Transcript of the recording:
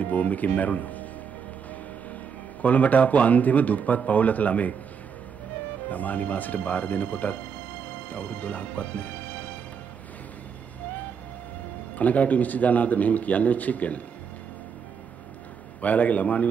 බෝම්බකින් මැරුණා. කොළඹට ආපු අන්තිම දුප්පත් පවුලක ළමයෙක්. ළමා නිවාසයට බාර දෙනකොටත් අවුරුදු 12ක්වත් නෑ. කනගාටුයි මිස්ටර් ජානාද මෙහෙම කියන්න වෙච්ච එක ගැන. ඔයාලගේ ළමා.